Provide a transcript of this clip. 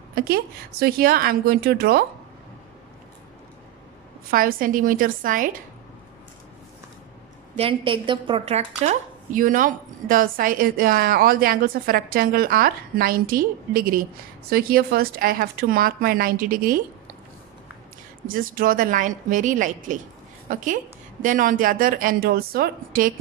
Okay, so here I'm going to draw 5 centimeter side. Then take the protractor. You know the side, all the angles of a rectangle are 90 degree. So here first I have to mark my 90 degree. Just draw the line very lightly. Okay, then on the other end also take